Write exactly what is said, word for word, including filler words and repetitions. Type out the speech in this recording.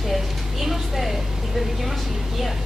Είμαστε την παιδική μας ηλικία.